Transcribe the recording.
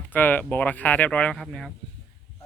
ก็บอกราคาเรียบร้อยแล้วครับเนี่ยครับ